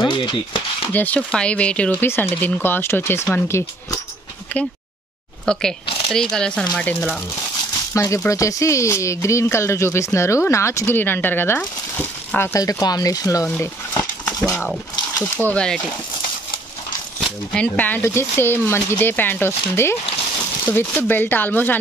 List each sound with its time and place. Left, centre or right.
0.0 s speech: left
0.9 s speech: centre
4.5 s speech: left
5.4 s speech: centre
7.9 s speech: left
11.0 s speech: left
12.5 s speech: left
15.3 s speech: centre
17.6 s speech: left
18.0 s speech: left